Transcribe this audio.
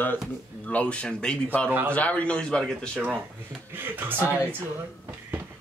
Lotion, baby powder on, because I already know he's about to get this shit wrong. Alright.